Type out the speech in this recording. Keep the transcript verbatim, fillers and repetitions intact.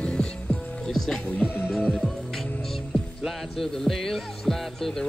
It's simple, you can do it. Slide to the left, slide to the